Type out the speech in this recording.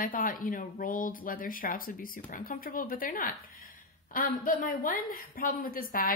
I thought, you know, rolled leather straps would be super uncomfortable, but they're not. But my one problem with this bag